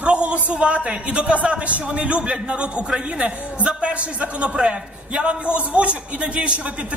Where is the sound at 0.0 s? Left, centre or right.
Right.